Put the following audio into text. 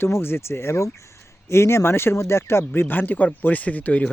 তমুক জিতছে, এবং এই নিয়ে মানুষের মধ্যে একটা বিভ্রান্তিকর পরিস্থিতি তৈরি।